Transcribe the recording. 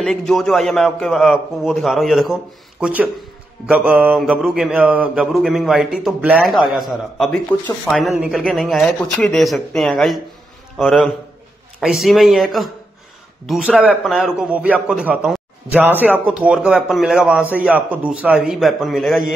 Leak जो जो आई है मैं आपको वो दिखा रहा हूँ। ये देखो कुछ गबरू गेमिंग वाईटी तो ब्लैंक आ गया सारा, अभी कुछ फाइनल निकल के नहीं आया है, कुछ भी दे सकते हैं गाइस। और इसी में ही एक दूसरा वेपन आया, रुको वो भी आपको दिखाता हूँ। जहां से आपको थोर का वेपन मिलेगा वहां से ही आपको दूसरा भी वेपन मिलेगा। ये।